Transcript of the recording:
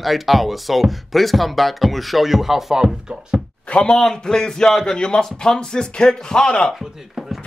8 hours, so please come back and we'll show you how far we've got. Come on, please, Jürgen, you must pump this cake harder.